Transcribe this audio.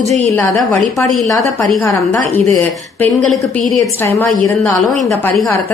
பூஜை இல்லாத வழிபாடு இல்லாத பரிகாரம் தான் இது. பெண்களுக்கு பீரியட்ஸ் டைமா இருந்தாலும் இந்த பரிகாரத்தை